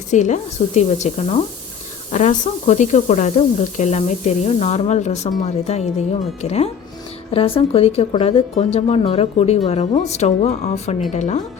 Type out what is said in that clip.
மிக்சியில் சுற்றி வச்சுக்கணும். ரசம் கொதிக்கக்கூடாது, உங்களுக்கு எல்லாமே தெரியும். நார்மல் ரசம் மாதிரி தான் இதையும் வைக்கிறேன். ரசம் கொதிக்கக்கூடாது. கொஞ்சமாக நுர கூடி வரவும் ஸ்டவ்வை ஆஃப் பண்ணிடலாம்.